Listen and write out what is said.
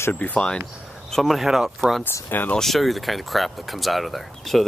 Should be fine. So I'm gonna head out front and I'll show you the kind of crap that comes out of there. So